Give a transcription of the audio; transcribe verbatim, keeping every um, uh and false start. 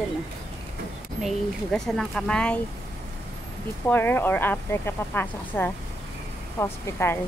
May hugasan ng kamay before or after ka papasok sa hospital.